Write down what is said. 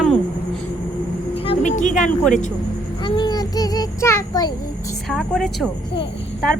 তুমি কি গান করেছো? আমি ওদের চা করেছি। সা করেছো? হ্যাঁ। তার।